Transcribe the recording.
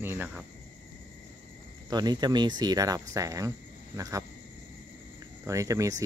นี่นะครับ ตัวนี้จะมี 4 ระดับแสงนะครับ ตัวนี้จะมี